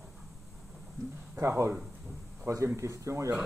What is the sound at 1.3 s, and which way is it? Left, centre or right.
A man's voice, right.